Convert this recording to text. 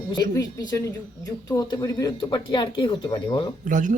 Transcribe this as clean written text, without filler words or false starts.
এর পিছনে যুক্ত হতে পারে বিরুদ্ধ পার্টি, আর কে হতে পারে বলো? রাজনৈতিক।